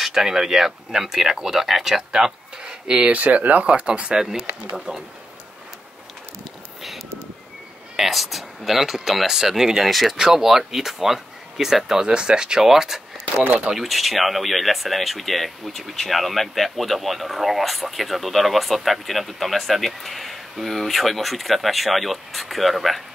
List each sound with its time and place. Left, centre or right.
0.0 s speech: centre
3.1 s speech: right
3.6 s speech: right
4.2 s speech: centre
7.9 s speech: centre
9.8 s speech: centre
10.1 s speech: centre
10.4 s speech: centre
12.1 s speech: right
13.4 s speech: right
13.7 s speech: centre